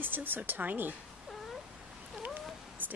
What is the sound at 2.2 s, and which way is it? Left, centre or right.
Cat, right.